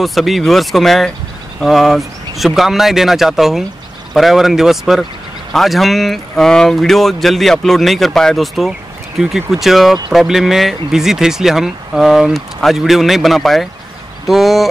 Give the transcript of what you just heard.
सभी व्यूअर्स को मैं शुभकामनाएं देना चाहता हूं पर्यावरण दिवस पर। आज हम वीडियो जल्दी अपलोड नहीं कर पाए दोस्तों, क्योंकि कुछ प्रॉब्लम में बिज़ी थे, इसलिए हम आज वीडियो नहीं बना पाए। तो।